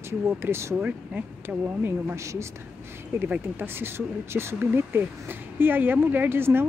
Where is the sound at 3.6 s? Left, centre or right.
Right.